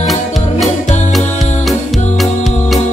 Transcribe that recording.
Atormentando.